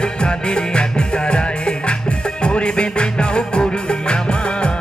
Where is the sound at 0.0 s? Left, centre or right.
Left.